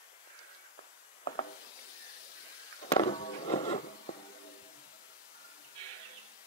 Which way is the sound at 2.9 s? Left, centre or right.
Centre.